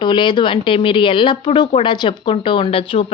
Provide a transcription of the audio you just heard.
లేదు అంటే మీరు ఎల్లప్పుడూ కూడా చెప్పుకుంటూ ఉండొచ్చు.